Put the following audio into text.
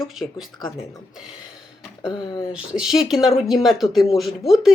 Чи якусь тканину. Ще які народні методи можуть бути?